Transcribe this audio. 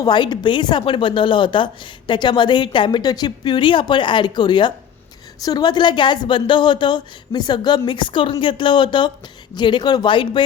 White base आपण बनवला होता त्याच्यामध्ये ही टॅमॅटोची प्युरी आपण ॲड करूया. सुरुवातीला गॅस बंद होतं, मी सगळं मिक्स करून घेतलं होतं जेणेकरून व्हाईट बेस.